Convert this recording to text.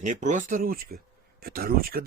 Не просто ручка, это ручка.